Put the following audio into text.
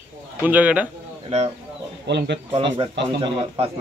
কোন জায়গা এটা? এটা কলমক্ষেত 5 নম্বর।